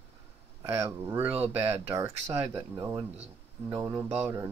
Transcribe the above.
I have a real bad dark side that no one's known about or